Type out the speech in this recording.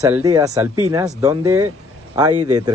Aldeas alpinas donde hay de